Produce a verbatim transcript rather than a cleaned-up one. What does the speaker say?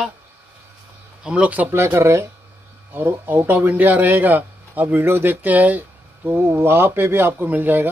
हम लोग सप्लाई कर रहे हैं और आउट ऑफ इंडिया रहेगा, आप वीडियो देखते हैं तो वहाँ पे भी आपको मिल जाएगा।